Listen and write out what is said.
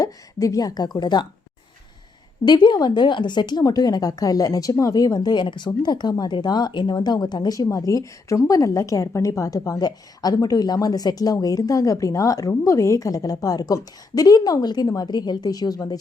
திவ்யா அக்கா கூட தான். திவ்யா வந்து அந்த செட்டில் மட்டும் எனக்கு அக்கா இல்லை, நிஜமாவே வந்து எனக்கு சொந்த அக்கா மாதிரி தான். என்னை வந்து அவங்க தங்கச்சி மாதிரி ரொம்ப நல்லா கேர் பண்ணி பார்த்துப்பாங்க. அது மட்டும் இல்லாமல் அந்த செட்டில் அவங்க இருந்தாங்க அப்படின்னா ரொம்பவே கலகலப்பாக இருக்கும். திடீர்னு அவங்களுக்கு இந்த மாதிரி ஹெல்த் இஷ்யூஸ் வந்துச்சு.